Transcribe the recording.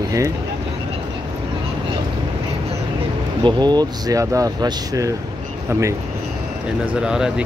हैं। बहुत ज़्यादा रश हमें नज़र आ रहा है।